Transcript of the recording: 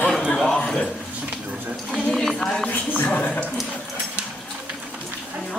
얘네들이 다 알고 계시네.